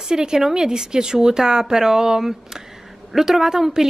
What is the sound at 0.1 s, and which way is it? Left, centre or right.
A woman's voice, right.